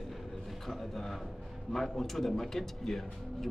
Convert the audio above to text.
Onto the market. Yeah. You